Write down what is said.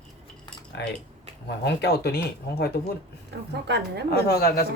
ไอ้ของเจ้าตัวนี้ของข่อยตัวพุ่น เอาเท่ากันนะ เอาเท่ากันก็